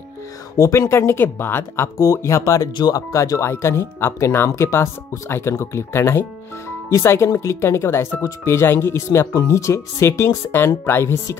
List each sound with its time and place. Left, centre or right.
0.6 s speech: left
2.0 s speech: left